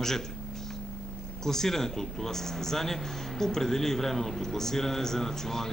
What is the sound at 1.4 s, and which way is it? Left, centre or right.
Speech, centre.